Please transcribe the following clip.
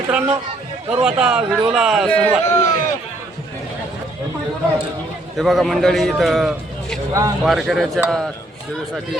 मित्रांनो, करू आता व्हिडिओला सुरुवात. हे बघा मंडळी, इथं वारकऱ्याच्या सेवेसाठी.